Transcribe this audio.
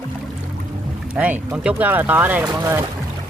Đây, con trúc rất là to ở đây mọi người.